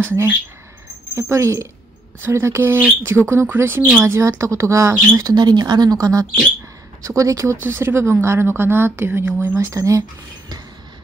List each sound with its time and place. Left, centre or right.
0.0 s speech: right
1.1 s speech: right
4.0 s speech: right
5.3 s speech: right
7.6 s speech: right